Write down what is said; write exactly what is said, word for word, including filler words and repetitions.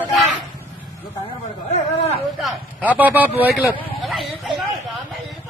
పాప పాప వెహికల్.